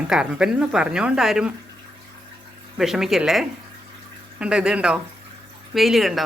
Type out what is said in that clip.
കറമ്പൻ എന്ന് പറഞ്ഞുകൊണ്ടാരും വിഷമിക്കല്ലേ. കണ്ടോ, ഇത് കണ്ടോ, വെയിൽ കണ്ടോ?